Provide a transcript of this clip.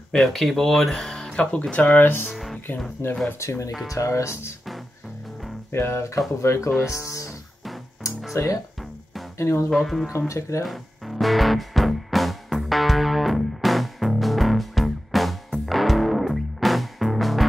We have keyboard, a couple guitarists. You can never have too many guitarists. We have a couple vocalists. So yeah, anyone's welcome to come check it out.